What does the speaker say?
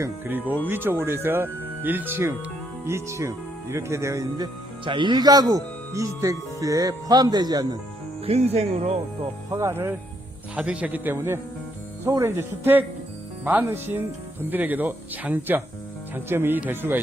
그리고 위쪽으로 해서 1층, 2층 이렇게 되어 있는데, 자, 1가구 2주택수에 포함되지 않는 근생으로 또 허가를 받으셨기 때문에 서울에 이제 주택 많으신 분들에게도 장점이 될 수가.